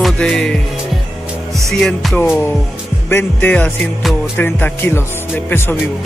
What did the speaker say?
De 120 a 130 kilos de peso vivo.